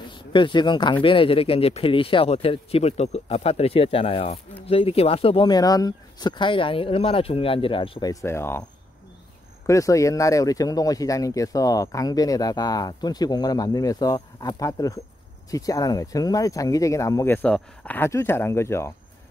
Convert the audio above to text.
그래서 지금 강변에 저렇게 이제 펠리시아 호텔 집을 또 아파트를 지었잖아요. 그래서 이렇게 와서 보면은 스카이라인이 얼마나 중요한지를 알 수가 있어요. 그래서 옛날에 우리 정동호 시장님께서 강변에다가 둔치 공간을 만들면서 아파트를 짓지 않는 거예요. 정말 장기적인 안목에서 아주 잘한 거죠.